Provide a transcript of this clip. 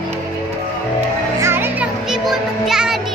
Ada yang tiba untuk jalan di.